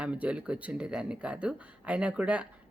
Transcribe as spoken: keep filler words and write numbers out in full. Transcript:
ఆమె జోలికి వచ్చిండేదాన్ని కాదు. అయినా కూడా.